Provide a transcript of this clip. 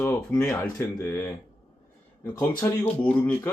분명히 알 텐데 검찰이 이거 모릅니까?